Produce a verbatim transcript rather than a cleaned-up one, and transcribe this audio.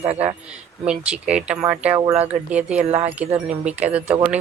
ಮೆಣ್ಸಿನ್ಕಾಯಿ, ಟಮಾಟೆ, ಉಳ್ಳಾಗಡ್ಡಿ ಅದು ಎಲ್ಲ ಹಾಕಿದ್ರು. ನಿಂಬೆಕಾಯಿ ಅದು ತೊಗೊಂಡು.